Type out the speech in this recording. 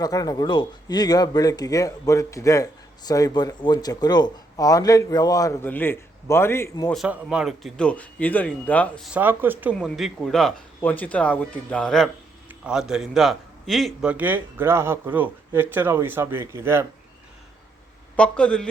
ಪ್ರಕರಣಗಳು ಈಗ ಬೆಳಕಿಗೆ ಬರುತ್ತಿದೆ. ಸೈಬರ್ ವಂಚಕರು ಆನ್ಲೈನ್ ವ್ಯವಹಾರದಲ್ಲಿ ಭಾರೀ ಮೋಸ ಮಾಡುತ್ತಿದ್ದು, ಇದರಿಂದ ಸಾಕಷ್ಟು ಮಂದಿ ಕೂಡ ವಂಚಿತರಾಗುತ್ತಿದ್ದಾರೆ. ಆದ್ದರಿಂದ ಈ ಬಗ್ಗೆ ಗ್ರಾಹಕರು ಎಚ್ಚರ ವಹಿಸಬೇಕಿದೆ. ಪಕ್ಕದಲ್ಲಿ.